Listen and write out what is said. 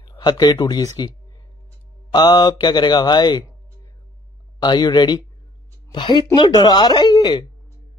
हथकड़ी टूट गई इसकी। अब क्या करेगा भाई? Are you ready? भाई इतना डरा रहा है ये।